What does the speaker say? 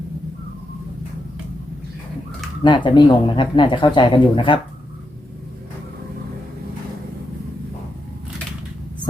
น่าจะไม่งงนะครับ น่าจะเข้าใจกันอยู่นะครับ